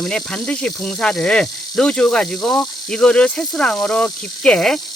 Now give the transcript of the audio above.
때문에 반드시 붕사를 넣어줘가지고 이거를 새수랑으로 깊게